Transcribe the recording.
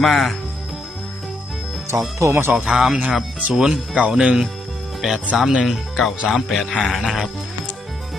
มา โทรมาสอบถามนะครับ 0918319385 นะครับ